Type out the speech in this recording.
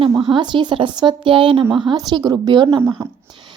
నమః. శ్రీ సరస్వత్యాయ నమః. శ్రీ గురుభ్యో నమః.